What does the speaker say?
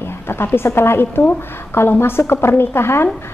Ya, tetapi setelah itu kalau masuk ke pernikahan,